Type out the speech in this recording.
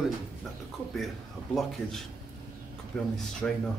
That there could be a blockage, could be on this strainer.